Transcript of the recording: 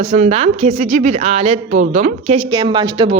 Kesici bir alet buldum. Keşke en başta.